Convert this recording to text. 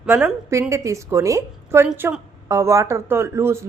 మనం పిండి తీసుకొని కొంచెం వాటర్తో లూజ్.